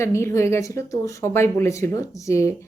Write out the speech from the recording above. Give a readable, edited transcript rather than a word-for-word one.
নীল হয়ে গেছিলো। তো সবাই বলেছিল যে।